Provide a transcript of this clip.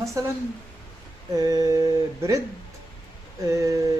مثلا bread.